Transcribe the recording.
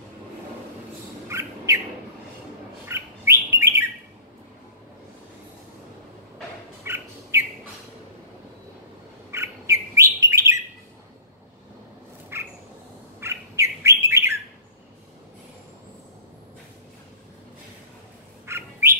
(no speech)